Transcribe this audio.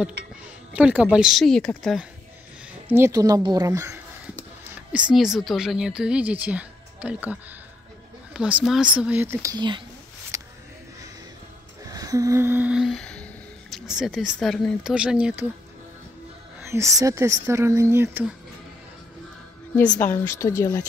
Вот только большие как-то нету набором. Снизу тоже нету, видите? Только пластмассовые такие. С этой стороны тоже нету. И с этой стороны нету. Не знаю, что делать.